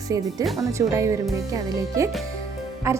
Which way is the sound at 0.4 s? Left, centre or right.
Centre.